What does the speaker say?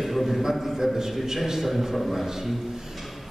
Problematyka bezpieczeństwa informacji.